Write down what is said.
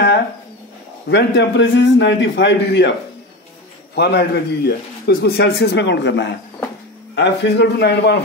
है when temperature is 95 degree F Fahrenheit में दी हुई है, तो इसको सेल्सियस में काउंट करना है। F is equal to 9.